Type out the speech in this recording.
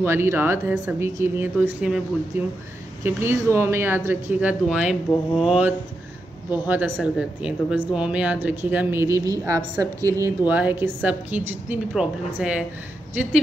वाली रात है सभी के लिए, तो इसलिए मैं बोलती हूँ कि प्लीज़ दुआओं में याद रखिएगा। दुआएं बहुत बहुत असर करती हैं, तो बस दुआओं में याद रखिएगा। मेरी भी आप सब के लिए दुआ है कि सबकी जितनी भी प्रॉब्लम्स है, जितनी।